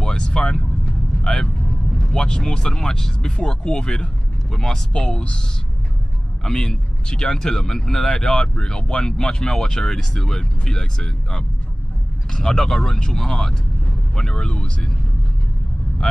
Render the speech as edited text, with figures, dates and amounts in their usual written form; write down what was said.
Boys fan. I've watched most of the matches before COVID with my spouse. I mean, she can tell them, I like the heartbreak. One match me I watch already still where I feel like say a dog run through my heart when they were losing.